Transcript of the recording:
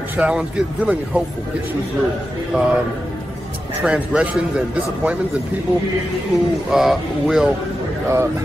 Challenge, feeling hopeful gets you through transgressions and disappointments and people who will